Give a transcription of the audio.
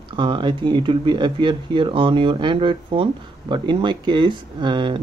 I think it will be appear here on your Android phone, but in my case